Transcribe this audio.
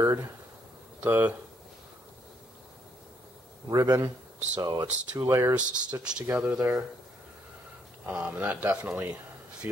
The ribbon, so it's two layers stitched together there, and that definitely feels.